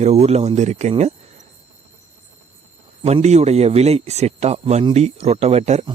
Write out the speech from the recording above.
ஊரில் வந்து இருக்குங்க. வண்டியுடைய விலை செட்டா வண்டி, ரொட்டவேட்டர்,